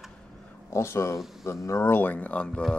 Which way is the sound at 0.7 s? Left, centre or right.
Left.